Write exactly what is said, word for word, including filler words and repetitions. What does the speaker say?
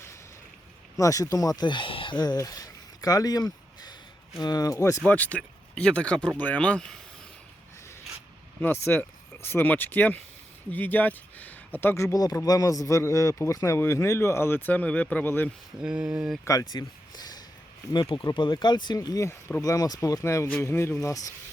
Наші томати е, калієм. Е, ось, бачите, є така проблема. У нас це слимачки їдять. А також була проблема з вер- е, поверхневою гниллю, але це ми виправили е, кальцієм. Ми покропили кальцієм, і проблема з поверхневою гниллю у нас.